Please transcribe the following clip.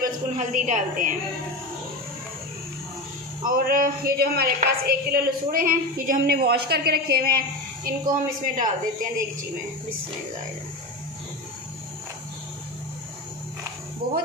Spoon हल्दी डालते हैं। और ये जो हमारे पास 1 किलो लसूड़े हैं, ये जो हमने वॉश करके रखे हुए हैं, इनको हम इसमें डाल देते हैं देगची में। बिस्मिल्लाह। बहुत।